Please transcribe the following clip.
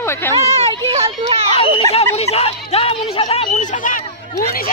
কি হ'ল? মনীষা, মনীষা, যা, মনীষা, যা, মনীষা, যা, মনীষা।